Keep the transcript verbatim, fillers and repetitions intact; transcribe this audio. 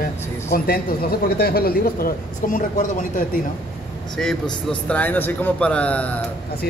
Sí, sí. Contentos. No sé por qué te dejó los libros, pero es como un recuerdo bonito de ti, ¿no? Sí, pues los traen así como para... Así.